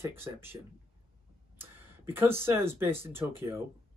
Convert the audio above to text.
Exception. Because SIR is based in Tokyo,